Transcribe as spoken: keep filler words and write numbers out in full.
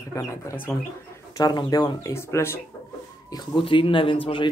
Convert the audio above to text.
Teraz mam czarną, białą i splash i koguty inne, więc może.